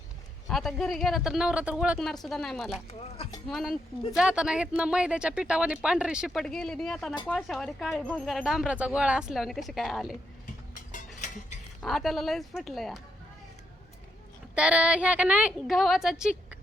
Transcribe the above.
आता घरी गेला तर नवरा तर ओळखणार सुद्धा नाही मला. म्हणून जाताना हेत ना मैद्याच्या पिठावाने पांढरी शिपट गेली आणि येताना कोळशावाने काळी भंगार डांबराचा गोळा असल्याने कसे काय आले. आत्याला लयच फुटलं या. तर ह्या का नाही गव्हाचा चिक.